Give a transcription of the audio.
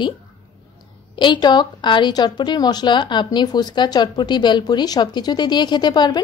এই টক আর এই চটপটির মশলা আপনি ফুচকা, চটপটি, বেলপুরি সব কিছুতে দিয়ে খেতে পারবেন।